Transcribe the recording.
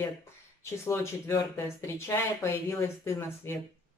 Число четвертое встречая, появилась ты на свет.